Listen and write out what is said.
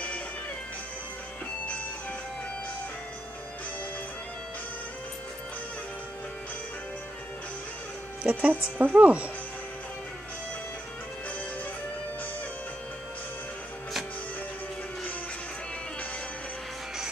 Get that squirrel.